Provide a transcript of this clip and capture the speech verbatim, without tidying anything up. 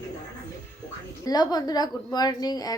Hello বন্ধুরা, good morning.